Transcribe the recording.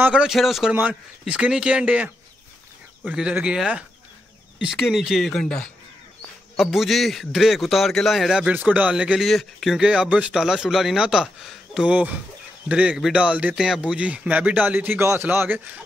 करो छेड़ो उसको रमान। इसके नीचे अंडे हैं और किधर गया है? इसके नीचे एक अंडा है। अब्बू जी दरेक उतार के लाए हैं रैबिट्स को डालने के लिए, क्योंकि अब स्टाला स्टूला नहीं ना था, तो दरेक भी डाल देते हैं अब्बू जी। मैं भी डाली थी घास ला के।